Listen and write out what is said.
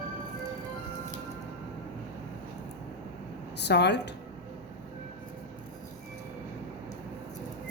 Salt.